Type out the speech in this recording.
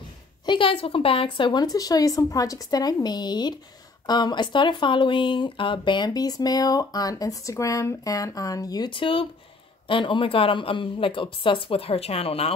Hey guys, welcome back. So I wanted to show you some projects that I made. I started following Bambi's Mail on Instagram and on YouTube. And oh my god, I'm like obsessed with her channel now.